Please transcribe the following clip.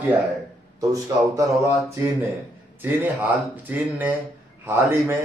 किया है? तो उसका उत्तर होगा चीन ने। चीन ने हाल ही में।